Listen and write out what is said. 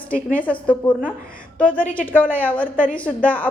Stickiness असतो पूर्ण, तो जरी चिटकवला यावर तरीसुद्धा.